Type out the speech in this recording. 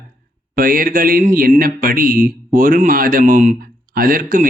பெயர்களின் எண்ணப்படி ஒரு மாதமும் அதற்கு.